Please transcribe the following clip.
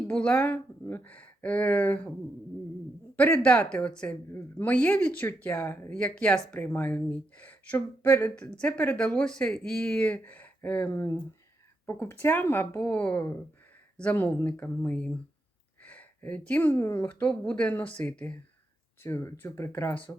Була передати оце моє відчуття, як я сприймаю мідь, щоб це передалося і покупцям або замовникам моїм, тим, хто буде носити цю прикрасу.